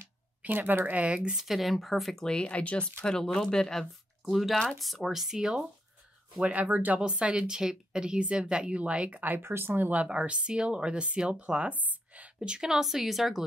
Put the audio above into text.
Peanut butter eggs fit in perfectly. I just put a little bit of glue dots or seal, whatever double-sided tape adhesive that you like. I personally love our seal or the Seal Plus, but you can also use our glue.